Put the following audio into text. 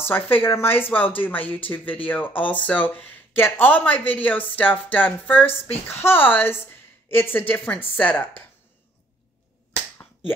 So I figured I might as well do my YouTube video also. Get all my video stuff done first because it's a different setup.